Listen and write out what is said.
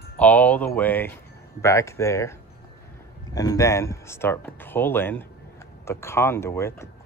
All the way back there, and then start pulling the conduit.